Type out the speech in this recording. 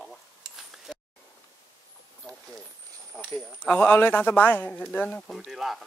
โอเค เอาพี่ เอาเลยตามสบายเดินนะผม ดูที่ราก